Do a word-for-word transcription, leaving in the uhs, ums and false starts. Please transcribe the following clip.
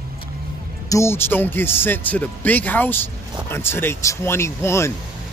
Dudes don't get sent to the big house until they twenty-one.